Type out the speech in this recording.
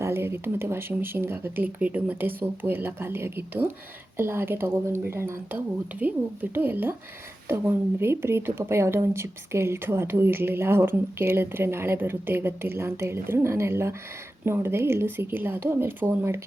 ಖಾಲಿಯಾಗಿತ್ತು. ಮತ್ತು ವಾಷಿಂಗ್ ಮಿಷಿನ್ಗೆ ಹಾಕೋಕ್ಕೆ ಲಿಕ್ವಿಡು ಮತ್ತು ಸೋಪು ಎಲ್ಲ ಖಾಲಿಯಾಗಿತ್ತು. ಎಲ್ಲ ಹಾಗೆ ತೊಗೊಬಂದುಬಿಡೋಣ ಅಂತ ಹೋದ್ವಿ. ಹೋಗ್ಬಿಟ್ಟು ಎಲ್ಲ ತೊಗೊಂಡ್ವಿ. ಪ್ರೀತು ಪಾಪ ಯಾವುದೋ ಒಂದು ಚಿಪ್ಸ್ ಕೇಳ್ತು, ಅದು ಇರಲಿಲ್ಲ. ಅವ್ರನ್ನ ಕೇಳಿದ್ರೆ ನಾಳೆ ಬರುತ್ತೆ ಇವತ್ತಿಲ್ಲ ಅಂತ ಹೇಳಿದ್ರು. ನಾನೆಲ್ಲ ನೋಡಿದೆ, ಎಲ್ಲೂ ಸಿಗಿಲ್ಲ ಅದು. ಆಮೇಲೆ ಫೋನ್ ಮಾಡಿ.